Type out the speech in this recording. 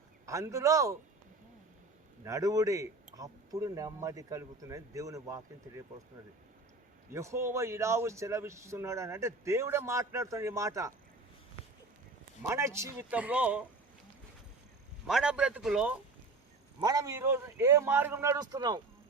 అందులో నడువుడి, అప్పుడు నెమ్మది కలుగుతుందని దేవుని వాక్యం తెలియపరుస్తున్నది. యెహోవా ఇలాగు సెలవిస్తున్నాడు అని అంటే దేవుడే మాట్లాడుతున్న ఈ మాట. మన జీవితంలో, మన బ్రతుకులో మనం ఈరోజు ఏ మార్గం నడుస్తున్నాం?